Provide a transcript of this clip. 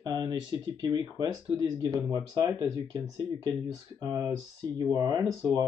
an HTTP request to this given website. As you can see, you can use cURL. So